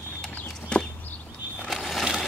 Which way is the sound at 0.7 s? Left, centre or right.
Centre.